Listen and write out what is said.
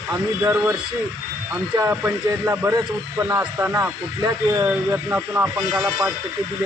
आम्ही दरवर्षी आमच्या पंचायतला बरेच उत्पन्न असताना कुठल्याच वेतनातून अपंगाला 5% दिले.